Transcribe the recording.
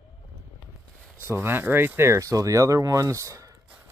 So that right there. So the other ones